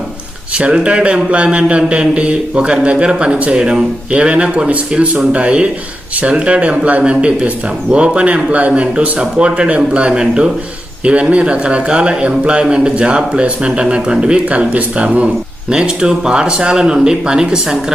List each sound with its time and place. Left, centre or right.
0.5 s a man's voice: right